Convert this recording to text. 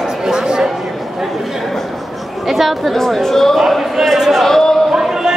It's out the door.